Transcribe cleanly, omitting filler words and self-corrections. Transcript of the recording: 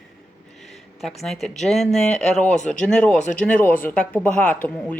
Так, знаєте, generoso, generoso, generoso, так по-багатому.